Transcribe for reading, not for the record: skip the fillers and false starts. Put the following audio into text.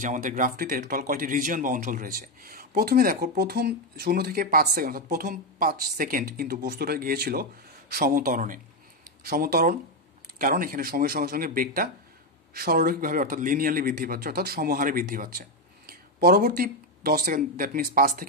যে আমাদের গ্রাফটিতে টোটাল কয়টি রিজিয়ন বা অঞ্চল রয়েছে। প্রথমে দেখো, প্রথম 0 থেকে 5 সেকেন্ড, অর্থাৎ প্রথম 5 সেকেন্ড কিন্তু বস্তুটা গিয়েছিল সমত্বরণে। সমত্বরণ কারণ এখানে সময়ের সঙ্গে সঙ্গে বেগটা সরলরৈখিকভাবে অর্থাৎ লিনিয়ারলি বৃদ্ধি পাচ্ছে, অর্থাৎ সমহারে বৃদ্ধি পাচ্ছে। পরবর্তী 10 second, that means 5 থেকে